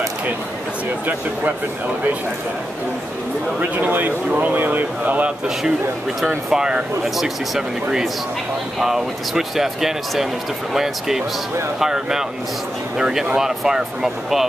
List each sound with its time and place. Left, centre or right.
3.7 s speech: right
6.5 s speech: centre